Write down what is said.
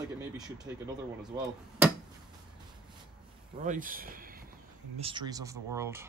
Like it maybe should take another one as well. Right, mysteries of the world.